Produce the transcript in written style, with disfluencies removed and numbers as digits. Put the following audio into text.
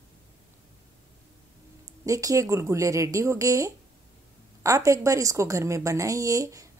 देखिए गुलगुले रेडी हो गए। आप एक बार इसको घर में बनाइए।